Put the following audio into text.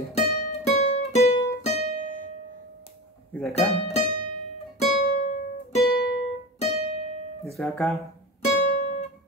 Desde acá. Desde acá.